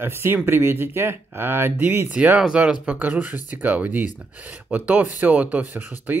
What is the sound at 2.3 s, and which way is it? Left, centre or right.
Speech, centre.